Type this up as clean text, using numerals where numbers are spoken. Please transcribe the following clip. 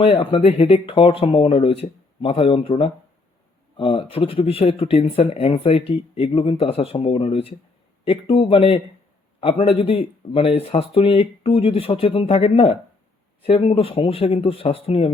আপনাদের হেডেক হওয়ার সম্ভাবনা রয়েছে, মাথা যন্ত্রণা, ছোটো ছোটো বিষয়ে একটু টেনশন, অ্যাংজাইটি এগুলো কিন্তু আসার সম্ভাবনা রয়েছে। একটু মানে আপনারা যদি মানে স্বাস্থ্য নিয়ে একটু যদি সচেতন থাকেন না, সেরকম কোনো সমস্যা কিন্তু স্বাস্থ্য নিয়ে আমি।